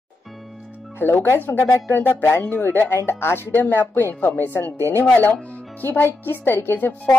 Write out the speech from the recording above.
Hello guys, welcome back to the brand new video. And आज video में आपको information देने वाला हूँ कि भाई किस तरीके से।